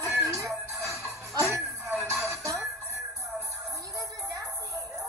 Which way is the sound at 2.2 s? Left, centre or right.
Right.